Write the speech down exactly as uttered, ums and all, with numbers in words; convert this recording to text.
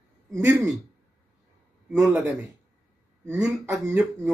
Mbir mi noonu la demee, ñun ak ñëpp ñoo.